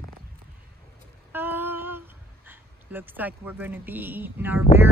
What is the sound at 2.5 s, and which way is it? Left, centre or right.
Speech, centre.